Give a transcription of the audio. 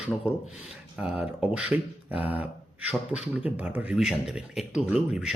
করো। আর অবশ্যই শর্ট প্রশ্নগুলোকে বারবার রিভিশন দেবে, একটু হলেও রিভিশন।